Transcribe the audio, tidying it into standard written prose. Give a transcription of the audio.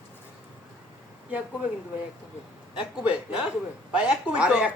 এক কবে কিন্তু ভাই, এক কবে। এক কুবে না? এক কুবে। ভাই, এক কুবে তো। আরে।